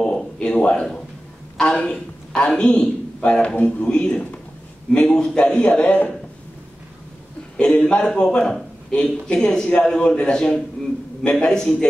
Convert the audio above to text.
Eduardo. A mí, para concluir, me gustaría ver en el marco, bueno, quería decir algo en relación, me parece interesante.